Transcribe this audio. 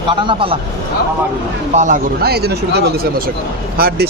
কাটা না পালা? পালা গরু না, এই জন্য শুরুতে বলতেছিলাম দর্শক, হাড্ডি।